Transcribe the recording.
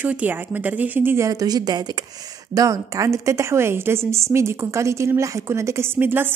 تاعك، ما درتيش انتي دارته جداتك. Donc عندك تلات حوايج، لازم السميد يكون qualité الملاح، يكون هذاك السميد.